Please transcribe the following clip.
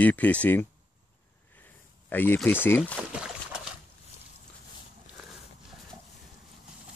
You pissing? Are you pissing?